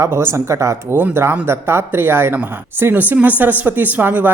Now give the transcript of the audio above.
భవ సంకటాత్. ఓం ద్రాం దత్తాత్రేయాయ నమః. శ్రీ నృసింహ సరస్వతి స్వామి.